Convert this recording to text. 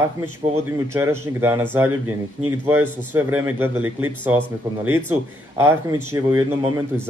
Ahmić povodom jučerašnjeg dana zaljubljenih. Njih dvoje su sve vreme gledali klip sa osmehom na licu, a Ahmićeva u jednom momentu.